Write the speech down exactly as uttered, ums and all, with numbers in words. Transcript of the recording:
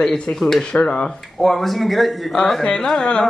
That you're taking your shirt off. Oh, I wasn't even gonna. You're, you're right. I Oh, okay. No, no, no.